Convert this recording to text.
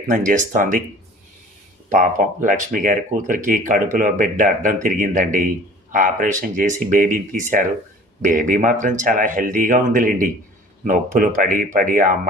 ప్రయత్నం చేస్తోంది. పాపం లక్ష్మి గారి కూతురికి కడుపులో బిడ్డ అడ్డం తిరిగిందండి. ఆపరేషన్ చేసి బేబీని తీశారు. బేబీ మాత్రం చాలా హెల్దీగా ఉందిలేండి. నొప్పులు పడి పడి ఆ అమ్మాయి.